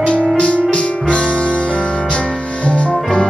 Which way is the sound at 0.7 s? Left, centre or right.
Left.